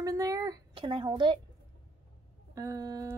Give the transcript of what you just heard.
In there. Can I hold it?